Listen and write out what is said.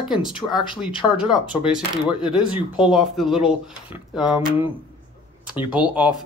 Seconds to actually charge it up. So basically what it is, you pull off the little, you pull off